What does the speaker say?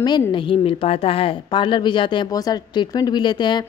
हमें नहीं मिल पाता है। पार्लर भी जाते हैं, बहुत सारे ट्रीटमेंट भी लेते हैं।